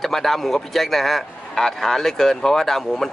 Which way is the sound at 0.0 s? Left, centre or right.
Centre.